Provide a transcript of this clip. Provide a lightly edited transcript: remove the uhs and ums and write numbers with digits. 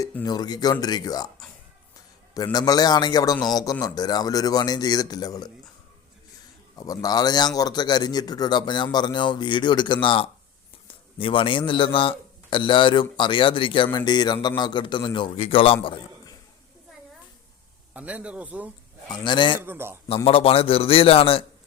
ഞുറുക്കിക്കൊണ്ടിരിക്കുക. പെണ്ണുമ്പിള്ളയാണെങ്കിൽ അവിടെ നോക്കുന്നുണ്ട്. രാവിലെ ഒരു പണിയും ചെയ്തിട്ടില്ല അവള്. അപ്പം താഴെ ഞാൻ കുറച്ചൊക്കെ അരിഞ്ഞിട്ടിട്ടുണ്ട്. അപ്പം ഞാൻ പറഞ്ഞു, വീഡിയോ എടുക്കുന്ന നീ പണിയുന്നില്ലെന്ന എല്ലാവരും അറിയാതിരിക്കാൻ വേണ്ടി രണ്ടെണ്ണമൊക്കെ എടുത്തങ്ങ് ഞുറുക്കിക്കോളാൻ പറഞ്ഞു. അങ്ങനെ നമ്മുടെ പണി ധൃതിയിലാണ്.